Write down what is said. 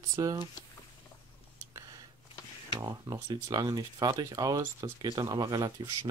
Ja, noch sieht es lange nicht fertig aus, das geht dann aber relativ schnell.